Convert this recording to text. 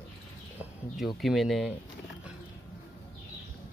जो कि मैंने।